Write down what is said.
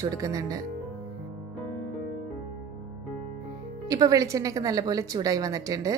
കൊടുക്കുന്നുണ്ട്. ഇപ്പോൾ വെളിച്ചെണ്ണയൊക്കെ നല്ലപോലെ ചൂടായി വന്നിട്ടുണ്ട്.